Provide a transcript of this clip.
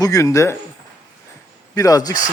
Bugün de birazcık.